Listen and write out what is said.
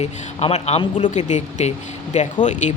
আমার আমগুলোকে দেখতে। দেখো।